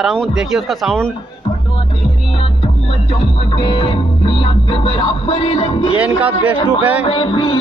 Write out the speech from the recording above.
रहा हूँ, देखिए उसका साउंड। ये इनका बेस्ट ट्यूब है।